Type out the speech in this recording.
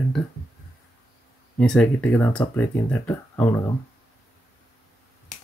මේ සර්කිට් එක දැන් සප්ලයි තියෙන තැනට අමුණගමු.